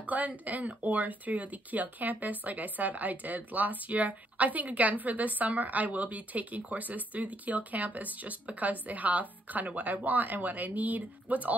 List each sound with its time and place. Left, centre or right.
0.0 s speech: right